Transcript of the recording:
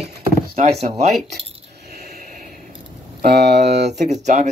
It's nice and light. I think it's diamond.